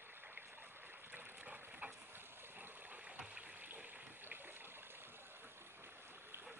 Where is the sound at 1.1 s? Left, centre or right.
Right.